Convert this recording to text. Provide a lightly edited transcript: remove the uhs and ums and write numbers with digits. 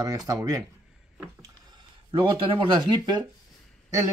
También está muy bien. Luego tenemos la Sniper L.